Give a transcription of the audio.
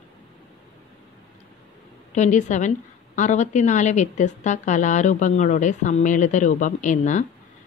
27. 64 വ്യത്യസ്ത കലാരൂപങ്ങളുടെ സമ്മേളിത രൂപം എന്ന്.